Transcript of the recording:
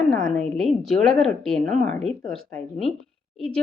ನಾನು ಇಲ್ಲಿ ಜೋಳದ ರೊಟ್ಟಿಯನ್ನು ಮಾಡಿ ತೋರಿಸ್ತಾ ಇದ್ದೀನಿ. ಈ.